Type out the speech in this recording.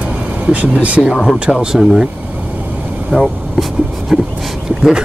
We should be seeing our hotel soon, right? Nope.